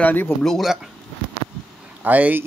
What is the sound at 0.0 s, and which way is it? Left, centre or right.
Speech, left.